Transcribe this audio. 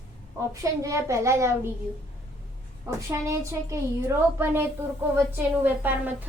Option જોયા પહેલાં જ આવડી ગયું. ઓપ્શન એ છે કે યુરોપ અને તુર્કો વચ્ચેનું વેપાર મથક.